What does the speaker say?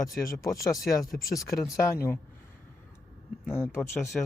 Że podczas jazdy przy skręcaniu, podczas jazdy.